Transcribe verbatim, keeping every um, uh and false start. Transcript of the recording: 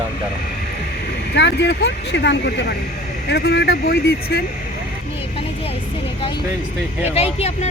যার যেরকম সে দান করতে পারে। এরকম একটা বই দিচ্ছেন। আপনি এখানে যে এসেছেন, এটাই এটাই কি আপনার?